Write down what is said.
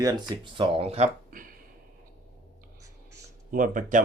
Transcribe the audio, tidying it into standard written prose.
ดือน 12 ครับ งวดประจำ